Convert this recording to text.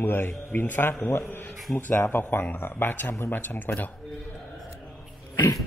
10 VinFast đúng không ạ? Mức giá vào khoảng 300, hơn 300 quay đầu.